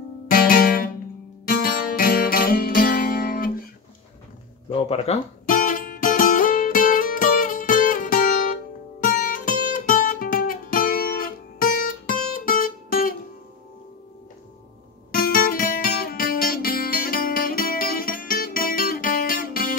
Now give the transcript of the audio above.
Luego para acá.